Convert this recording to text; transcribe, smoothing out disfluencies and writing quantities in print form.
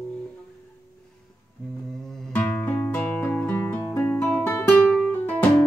(no speech)